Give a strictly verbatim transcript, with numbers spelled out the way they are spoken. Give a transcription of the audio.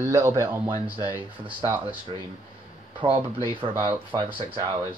Little bit on Wednesday for the start of the stream, probably for about five or six hours.